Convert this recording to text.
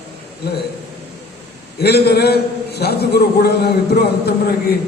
ಇಲ್ಲ, ಹೇಳಿದರೆ ಶಾಸಕರು ಕೂಡ ನಾವಿಬ್ಬರು ಅಂತಮ್ಮರಾಗಿ.